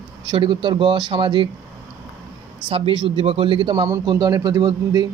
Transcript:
সঠিক উত্তর গ সামাজিক। 26 উদ্দীপক উল্লিখিত মামুন কোন ধরনের প্রতিবন্ধী?